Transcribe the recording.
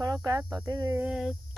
Hk'aw lo k'o tawˍ teˇ ve